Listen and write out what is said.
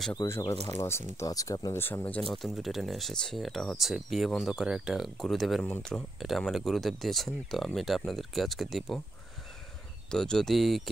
আশা করি সবাই ভালো আছেন। তো আজকে আপনাদের সামনে যে নতুন ভিডিওটা নিয়ে এসেছি, এটা হচ্ছে বিয়ে বন্ধ করার একটা গুরুদেবের মন্ত্র। এটা আমার গুরুদেব দিয়েছেন, তো আমি এটা আপনাদেরকে আজকে দিব। তো যদি